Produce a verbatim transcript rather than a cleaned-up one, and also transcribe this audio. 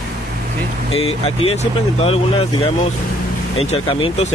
¿Sí? Eh, aquí se han presentado algunas, digamos, encharcamientos.